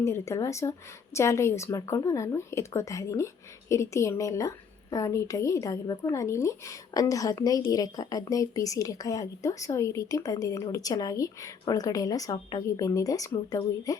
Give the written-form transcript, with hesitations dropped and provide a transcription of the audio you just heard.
ಇರುತ್ತಲ್ವ, ಸೊ ಜಾಲರಿ ಯೂಸ್ ಮಾಡಿಕೊಂಡು ನಾನು ಎತ್ಕೋತಾ ಇದ್ದೀನಿ. ಈ ರೀತಿ ಎಣ್ಣೆ ಎಲ್ಲ ನೀಟಾಗಿ ಇದಾಗಿರಬೇಕು. ನಾನಿಲ್ಲಿ ಒಂದು 15 ಹೀರೆಕಾಯಿ, 15 ಪೀಸ್ ಹೀರೆಕಾಯಿ ಆಗಿತ್ತು. ಸೊ ಈ ರೀತಿ ಬಂದಿದೆ ನೋಡಿ, ಚೆನ್ನಾಗಿ ಒಳಗಡೆ ಎಲ್ಲ ಸಾಫ್ಟಾಗಿ ಬೆಂದಿದೆ, ಸ್ಮೂತಾಗೂ ಇದೆ.